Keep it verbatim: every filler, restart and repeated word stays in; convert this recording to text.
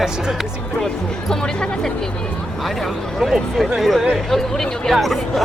진짜 개새끼 들어가지고. 그럼 우리 살살 때릴게 이번에. 아니야. 그런 거 없어. 그래. 여기 우린 여기.